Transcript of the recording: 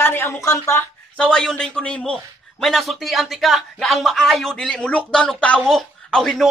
Gani ang mukanta, sawayon din ko nimo. May nasultian ti ka nga ang maayo dili mo lockdown og tawo. Aw.